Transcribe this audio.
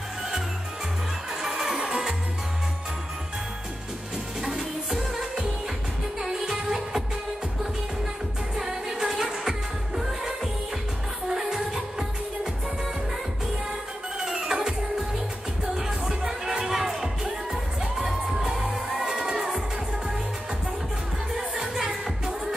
어디에 숨었니? 단단히 각오해. 다른 보기는 널 찾아낼 거야. 뭐하니? 어서라도 지금 나타나란 말이야. 아무렇지만 머리 잊고 싶다. 이런 거지 같은데. 사라져버린 어차피 그 순간 모든.